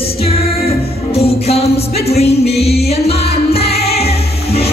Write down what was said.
Who comes between me and my man?